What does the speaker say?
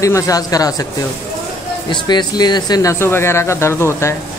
Massage करा सकते हो। स्पेशली जैसे नसों वगैरह का दर्द होता है।